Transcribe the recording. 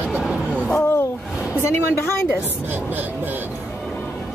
Oh, is anyone behind us? Back, back, back.